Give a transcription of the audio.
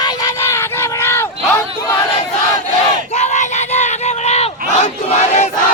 आगे बढ़ो, हम तुम्हारे साथ हैं। आगे बढ़ो, हम तुम्हारे साथ।